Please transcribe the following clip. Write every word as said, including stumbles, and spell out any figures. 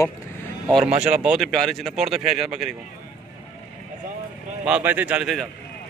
और माशाल्लाह बहुत ही प्यारी चीज़ है। पोरते फेर यार बकरी को बात भाई थे जाली थे जा।